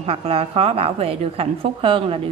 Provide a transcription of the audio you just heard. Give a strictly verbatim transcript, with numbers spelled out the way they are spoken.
hoặc là khó bảo vệ được hạnh phúc hơn là điều.